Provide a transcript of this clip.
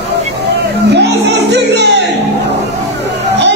Na sastik nai.